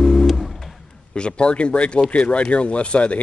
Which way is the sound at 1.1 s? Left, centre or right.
Left.